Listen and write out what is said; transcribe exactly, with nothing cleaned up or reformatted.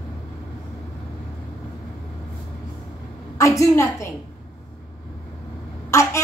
I do nothing. I